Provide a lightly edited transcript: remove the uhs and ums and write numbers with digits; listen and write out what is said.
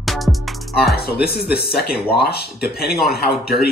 All right, so this is the second wash. Depending on how dirty